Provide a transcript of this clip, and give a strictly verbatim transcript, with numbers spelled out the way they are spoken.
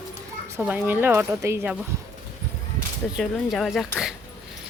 সবাই মিলে অটোতেই যাব। তো চলুন যাওয়া যাক।